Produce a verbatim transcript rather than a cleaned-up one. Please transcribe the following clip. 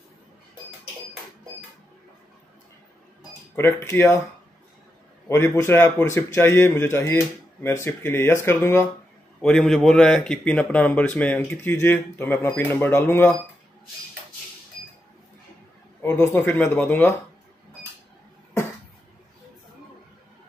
Correct किया और ये पूछ रहा है आपको रिसिप्ट चाहिए, मुझे चाहिए, मैं रिसिप्ट के लिए यस कर दूंगा। और ये मुझे बोल रहा है कि पिन अपना नंबर इसमें अंकित कीजिए, तो मैं अपना पिन नंबर डाल दूंगा और दोस्तों फिर मैं दबा दूंगा।